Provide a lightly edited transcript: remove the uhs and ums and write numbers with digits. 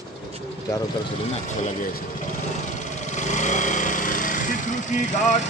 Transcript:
चारों तरफ से ना अच्छा लगे ऐसे। चित्रुकी घाट।